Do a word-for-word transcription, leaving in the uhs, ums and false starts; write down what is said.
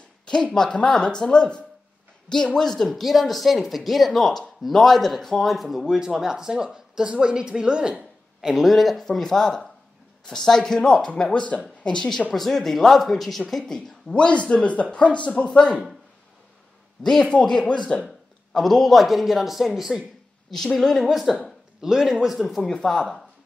Keep my commandments and live. Get wisdom, get understanding, forget it not, neither decline from the words of my mouth. He's saying, look, this is what you need to be learning, and learning it from your father. Forsake her not, talking about wisdom, and she shall preserve thee. Love her and she shall keep thee. Wisdom is the principal thing. Therefore get wisdom. And with all thy getting, get understanding. You see, you should be learning wisdom. Learning wisdom from your father.